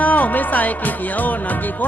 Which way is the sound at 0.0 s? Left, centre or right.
Left.